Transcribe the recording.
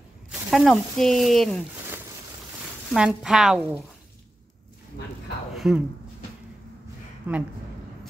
ขนมจีน มันเผา มันเผา มัน